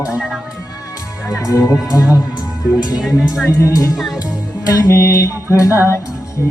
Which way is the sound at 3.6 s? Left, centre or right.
Left.